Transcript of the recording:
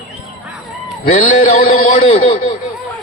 వెళ్ళే రౌండ్ 3.